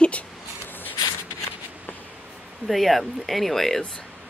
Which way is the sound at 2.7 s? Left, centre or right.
Centre.